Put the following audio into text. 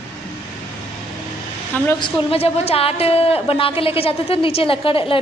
हम लोग स्कूल में जब वो चार्ट बना के लेके जाते थे, नीचे लकड़।